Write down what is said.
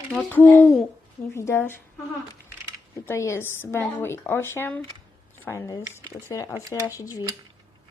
No tu! Nie widać. Aha. Tutaj jest BMW i8. Fajny jest. Otwiera się drzwi.